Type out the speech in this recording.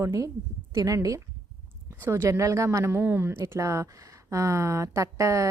తినండి. సో జనరల్గా మనము ఇట్లా తట్ట.